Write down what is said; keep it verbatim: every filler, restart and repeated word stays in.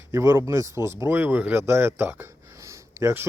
І виробництво зброї виглядає так. Якщо